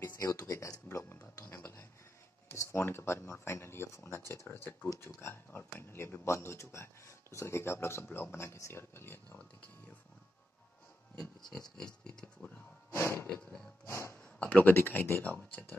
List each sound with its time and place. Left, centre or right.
0.2 s a sound: left
2.5 s speech: left
11.7 s pig: centre
12.9 s speech: left
13.3 s pig: centre
13.8 s speech: left
14.1 s speech: left